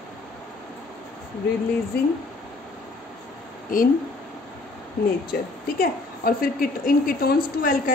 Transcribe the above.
Releasing in nature, ठीक है। और फिर इन ketones to alkyl.